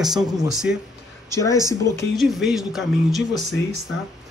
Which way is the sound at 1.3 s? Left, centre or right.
Centre.